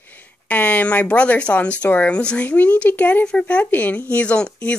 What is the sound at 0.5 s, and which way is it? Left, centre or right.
Speech, left.